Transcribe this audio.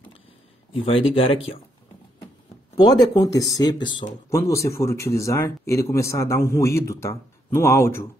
E vai ligar aqui, ó. Pode acontecer, pessoal, quando você for utilizar, ele começar a dar um ruído, tá? No áudio.